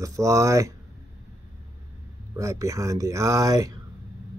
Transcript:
The fly, right behind the eye.